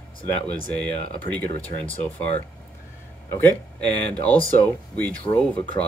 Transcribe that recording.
So that was a pretty good return so far. Okay, and also we drove across.